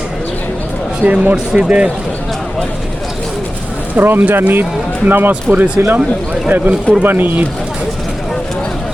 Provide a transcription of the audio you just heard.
সেই মসজিদে রমজান ঈদ নামাজ পড়েছিলাম, এখন কুরবানি ঈদ।